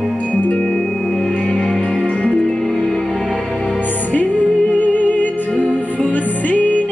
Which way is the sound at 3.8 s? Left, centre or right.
Left.